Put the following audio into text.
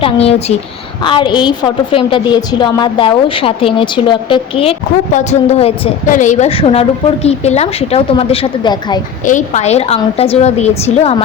টাঙিয়েছি। আর এই ফটো ফ্রেমটা দিয়েছিল আমার দেওর, সাথে এনেছিল একটা কেক, খুব পছন্দ হয়েছে। তাহলে এইবার সোনার উপর কি পেলাম সেটাও তোমাদের সাথে দেখাই। এই পায়ের আংটা জোড়া দিয়েছিল আমার।